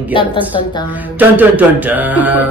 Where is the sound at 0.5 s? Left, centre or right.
Centre.